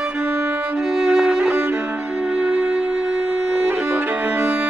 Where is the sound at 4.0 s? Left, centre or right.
Right.